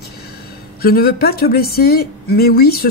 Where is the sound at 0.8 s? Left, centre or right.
Left.